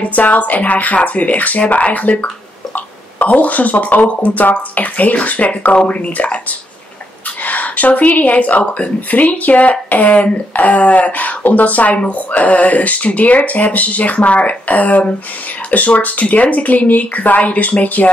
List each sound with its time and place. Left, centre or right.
0.0 s speech: left
7.4 s speech: left